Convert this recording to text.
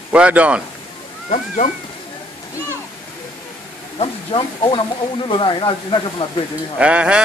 Well done. Come to jump. Come to jump. Oh, no, no, no, jump na bed anyhow.